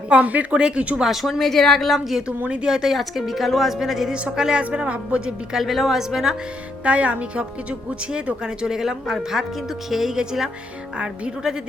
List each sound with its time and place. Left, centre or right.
0.1 s speech: right
1.0 s a woman's voice: centre
2.2 s speech: right
2.7 s a woman's voice: centre; by 5.5 s right
5.5 s a woman's voice: centre
6.8 s speech: right